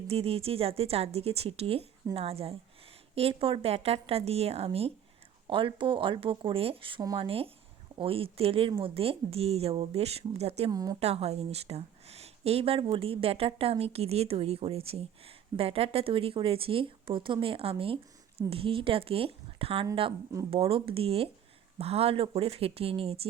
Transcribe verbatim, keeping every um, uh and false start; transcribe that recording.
দিয়ে দিয়েছি যাতে চারদিকে ছিটিয়ে না যায়। এরপর ব্যাটারটা দিয়ে আমি অল্প অল্প করে সমানে ওই তেলের মধ্যে দিয়ে যাব, বেশ যাতে মোটা হয় জিনিসটা। এইবার বলি ব্যাটারটা আমি কী দিয়ে তৈরি করেছি। ব্যাটারটা তৈরি করেছি, প্রথমে আমি ঘিটাকে ঠান্ডা বরফ দিয়ে ভালো করে ফেটিয়ে নিয়েছি।